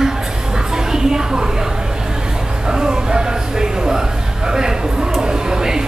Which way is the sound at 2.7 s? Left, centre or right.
Centre.